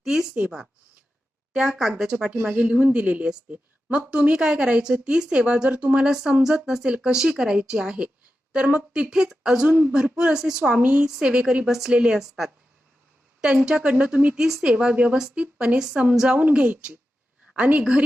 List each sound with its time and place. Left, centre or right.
0.0 s speech: centre
1.5 s a woman's voice: centre
6.1 s a woman's voice: centre